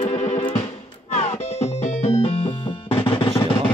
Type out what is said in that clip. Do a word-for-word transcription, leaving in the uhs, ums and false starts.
Actually, a lot.